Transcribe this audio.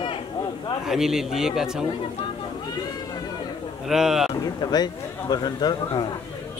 हामीले लिएका छौँ। र तपाईँ बसन्त।